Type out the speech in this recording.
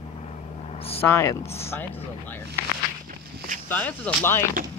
Science. Science is a liar. Science is a lying.